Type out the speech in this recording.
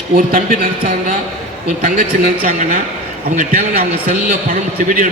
ஒரு தம்பி நினச்சாருந்தா, ஒரு தங்கச்சி நினச்சாங்கன்னா அவங்க டேலண்ட் அவங்க செல்லில் படம் பிடிச்சி வீடியோ.